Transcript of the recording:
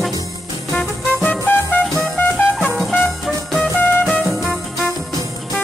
(no speech)